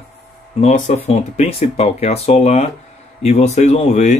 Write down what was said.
nossa fonte principal, que é a solar, e vocês vão ver.